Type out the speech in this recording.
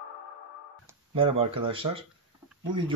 Merhaba arkadaşlar. Bu video